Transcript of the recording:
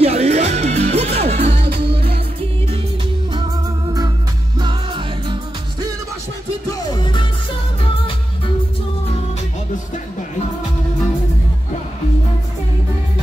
Yeah, come now. I would have given you all my heart. Still the bashment in town. On the standby.